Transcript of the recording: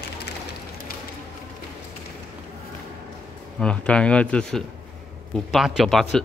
好了，看一个这是5898次。